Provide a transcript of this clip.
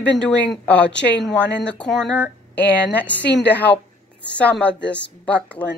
I've been doing chain one in the corner, and that seemed to help some of this buckling.